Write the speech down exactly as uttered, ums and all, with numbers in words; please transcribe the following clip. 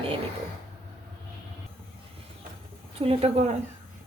নিয়ে নিব। চুলাটা গরম।